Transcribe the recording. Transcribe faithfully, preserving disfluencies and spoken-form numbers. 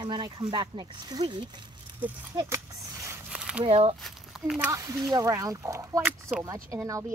And when I come back next week, the ticks will not be around quite so much, and then I'll be